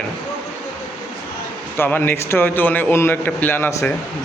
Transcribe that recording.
তো আমার নেক্সটে হয়তো অনেক অন্য একটা প্ল্যান আছে।